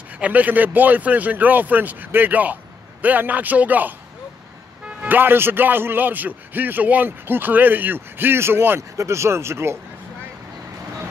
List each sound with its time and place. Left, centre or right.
0.2 s speech: right